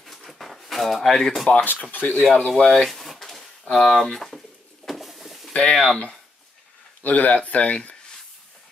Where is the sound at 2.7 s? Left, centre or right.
Centre.